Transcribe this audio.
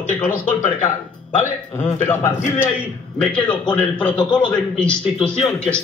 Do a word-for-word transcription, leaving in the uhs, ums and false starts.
Porque conozco el percal, ¿vale? Uh-huh. Pero a partir de ahí me quedo con el protocolo de mi institución, que es